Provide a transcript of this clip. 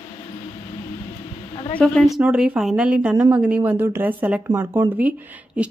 So friends ನೋಡ್ರಿ, finally ನನ್ನ ಮಗನಿಗೆ ಒಂದು ಡ್ರೆಸ್ ಸೆಲೆಕ್ಟ್ ಮಾಡ್ಕೊಂಡ್ವಿ.